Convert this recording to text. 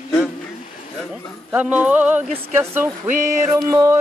Det magiska som sker om.